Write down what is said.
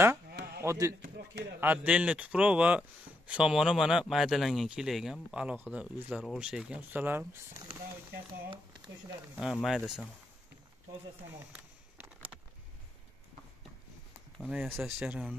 Oddiy отдельный tuproq va somoni mana maydalangan kelaygan, alohida o'zlari olishar ekan ustalarimiz. O'tgan somon qo'shiladi. Ha, mayda somon. Toza somon. Mana yasash jarayoni.